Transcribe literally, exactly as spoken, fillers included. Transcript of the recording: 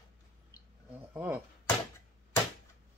Uh-huh.